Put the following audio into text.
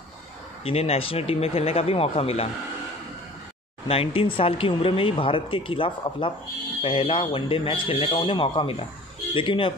इन्हें national team में खेलने का भी मौका मिला। 19 साल की उम्र में ही भारत के खिलाफ अपना पहला one day match खेलने का उन्हें मौका मिला, लेकिन उन्हें।